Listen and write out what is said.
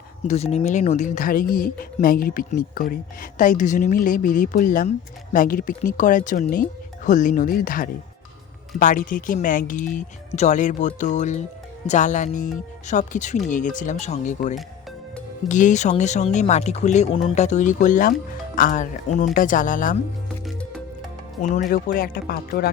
দুজনে মিলে নদীর ধারে গিয়ে ম্যাগির পিকনিক করি। তাই দুজনে মিলে বেরিয়ে পড়লাম ম্যাগির পিকনিক করার জন্যেই হলদি নদীর ধারে। বাড়ি থেকে ম্যাগি, জলের বোতল, জ্বালানি সব কিছুই নিয়ে গেছিলাম সঙ্গে করে। গিয়েই সঙ্গে সঙ্গে মাটি খুলে উনুনটা তৈরি করলাম আর উনুনটা জ্বালালাম। উনুনের ওপরে একটা পাত্র।